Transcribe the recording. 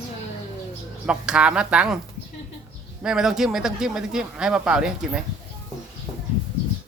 บักขามนะตัง แม่ไม่ต้องจิ้มไม่ต้องจิ้มไม่ต้องจิ้มให้เปล่าๆดิกินไหม